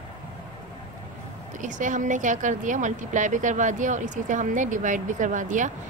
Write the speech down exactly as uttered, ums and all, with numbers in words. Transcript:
तो इसे हमने क्या कर दिया, मल्टीप्लाई भी करवा दिया और इसी से हमने डिवाइड भी करवा दिया।